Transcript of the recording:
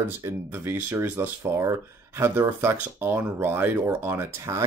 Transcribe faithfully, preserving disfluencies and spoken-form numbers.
In the V series thus far have their effects on ride or on attack.